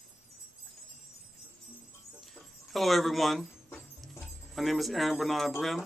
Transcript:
Hello everyone. My name is Aaron Bernard Brim.